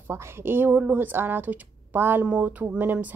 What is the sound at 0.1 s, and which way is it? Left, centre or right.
A woman's voice, right.